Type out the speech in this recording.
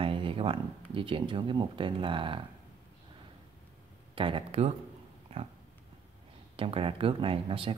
Này thì các bạn di chuyển xuống cái mục tên là cài đặt cước. Đó. Trong cài đặt cước này nó sẽ